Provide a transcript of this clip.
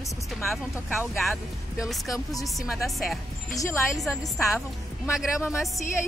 Costumavam tocar o gado pelos campos de cima da serra. E de lá eles avistavam uma grama macia e